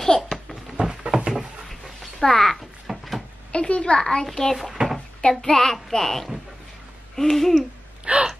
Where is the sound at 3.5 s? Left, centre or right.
Left.